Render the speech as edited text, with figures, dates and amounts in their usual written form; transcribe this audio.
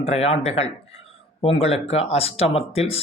ஆண்டுகள் உங்களுக்கு அஷ்டமத்தில்.